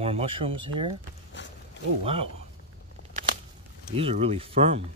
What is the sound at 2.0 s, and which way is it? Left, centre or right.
Speech, right.